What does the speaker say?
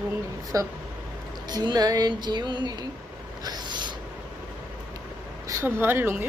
सब जीना है, जीऊँगी, संभाल लूँगी।